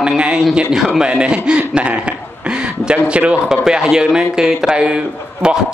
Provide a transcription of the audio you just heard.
ហ្នឹងឯងញាតិញោមមែនទេណា។ អញ្ចឹងជ្រោះកាពះយើងហ្នឹងគឺត្រូវបោះ។